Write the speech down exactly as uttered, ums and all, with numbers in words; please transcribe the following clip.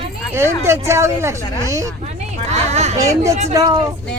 ఏం తెచ్చావు లక్ష్మి? ఏం తెచ్చినావు?